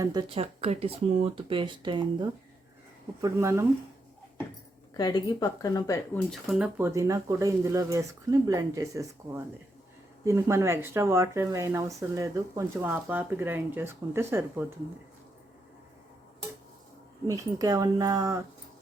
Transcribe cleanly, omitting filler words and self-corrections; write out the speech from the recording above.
ఎంత చక్కటి smooth paste అయిందో. ఇప్పుడు మనం కడిగి పక్కన ఉంచుకున్న పుదీనా కూడా ఇందులో వేసుకుని బ్లెండ్ చేసేసుకోవాలి. దీనికి మనం ఎక్స్ట్రా వాటర్ ఏం వేయనవసరం లేదు, కొంచెం ఆపాపి గ్రైండ్ చేసుకుంటే సరిపోతుంది. మీకు ఇంకేమన్నా